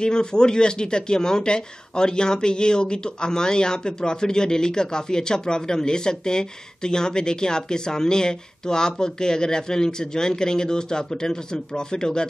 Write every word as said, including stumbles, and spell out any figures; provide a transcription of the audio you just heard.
तकरीबन four U S D तक की अमाउंट है और यहाँ पे ये होगी तो हमारे यहाँ पे प्रॉफिट जो है डेली का काफ़ी अच्छा प्रॉफिट हम ले सकते हैं। तो यहाँ पे देखें आपके सामने है, तो आपके अगर रेफरल लिंक से ज्वाइन करेंगे दोस्तों आपको ten percent profit होगा।